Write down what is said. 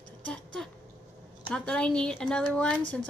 Da, da. Not that I need another one since